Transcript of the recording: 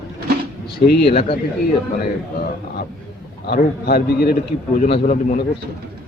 সেই এলাকাতে কি মানে আরও ফায়ার ব্রিগেডের কি প্রয়োজন আছে বলে আপনি মনে করছেন?